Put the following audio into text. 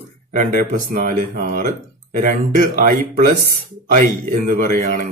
2 plus 4 6. 2 I plus I എന്ന് പറയുകയാണെങ്കിൽ.